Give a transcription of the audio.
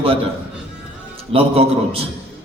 Love cockroach.